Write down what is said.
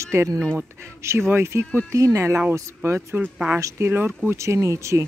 Așternut și voi fi cu tine la ospățul Paștilor cu ucenicii.